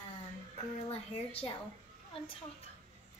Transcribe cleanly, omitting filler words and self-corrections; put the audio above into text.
Gorilla hair gel on top.